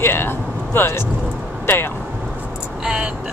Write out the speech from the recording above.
Yeah, but damn. And